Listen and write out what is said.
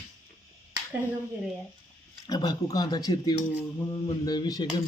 काय गंभीर आहे यार. बायको कांदा चिरते हो, म्हणून म्हणलं विषय गंभीर.